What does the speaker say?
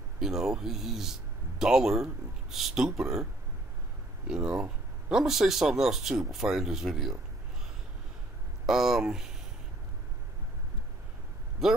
You know, he's duller, stupider, you know. And I'm going to say something else, too, before I end this video. There